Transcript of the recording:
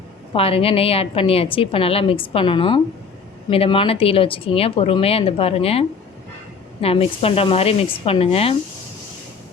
பாருங்கள், நெய் ஆட் பண்ணியாச்சு. இப்போ நல்லா மிக்ஸ் பண்ணணும். மிதமான தீயில் வச்சுக்கிங்க. பொறுமையாக இந்த பாருங்கள், நான் மிக்ஸ் பண்ணுற மாதிரி மிக்ஸ் பண்ணுங்கள்.